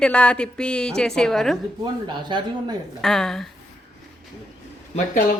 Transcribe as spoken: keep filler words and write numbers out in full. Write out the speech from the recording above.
ఇలా తిప్పి చేసేవారు. తిప్పుకోండి, ఆశాట్లు ఉన్నాయి ఇక్కడ. ఆ. మట్టి అలా.